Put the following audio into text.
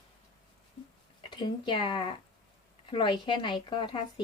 ถึงจะ อร่อยแค่ไหนก็ถ้าสี